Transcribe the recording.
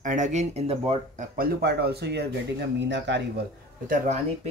And again in the pallu part also you are getting a meenakari work with a rani